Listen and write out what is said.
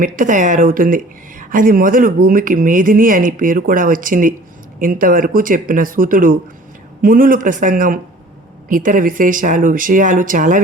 మిట్ట తయారవుతుంది. అది మొదలు భూమికి మేదిని అని పేరు కూడా వచ్చింది. ఇంతవరకు చెప్పిన సూతుడు మునులు ప్రసంగం, ఇతర విశేషాలు విషయాలు చాలా.